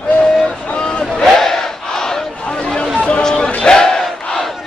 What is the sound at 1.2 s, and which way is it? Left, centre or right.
Battle cry, centre.